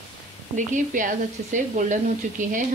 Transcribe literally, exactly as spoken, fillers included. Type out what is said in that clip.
देखिए प्याज अच्छे से गोल्डन हो चुकी है।